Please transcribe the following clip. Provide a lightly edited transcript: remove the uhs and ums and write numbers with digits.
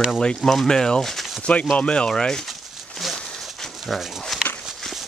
Around Lake Maumelle. It's Lake Maumelle, right? Yeah. All right.